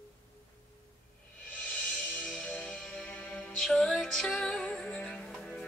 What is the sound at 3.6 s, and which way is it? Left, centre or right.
Music, centre.